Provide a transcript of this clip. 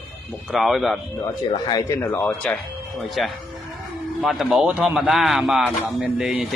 មុខក្រោយបាទអត់ជាលហែទេនៅល្អចេះថ្មីចេះបាទដបូធម្មតាបាទអត់មានលេងទេ។